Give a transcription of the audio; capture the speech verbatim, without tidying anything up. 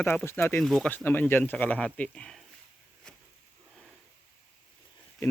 Tapos natin bukas naman dyan sa kalahati.